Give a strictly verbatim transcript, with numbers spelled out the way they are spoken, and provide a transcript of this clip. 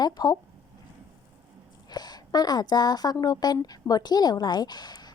รกพบ มันอาจจะฟังดูเป็นบทที่เหลวไหล